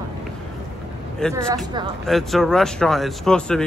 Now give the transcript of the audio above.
It's a restaurant. It's a restaurant. It's supposed to be.